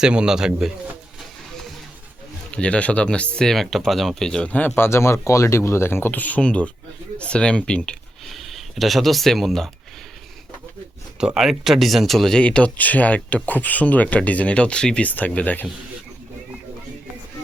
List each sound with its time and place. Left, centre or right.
0.0 s speech: centre
2.5 s speech: left
3.4 s speech: centre
4.4 s speech: left
4.7 s speech: left
6.4 s speech: left
8.2 s speech: centre
11.2 s speech: centre
12.4 s speech: left
12.7 s speech: left
15.0 s speech: left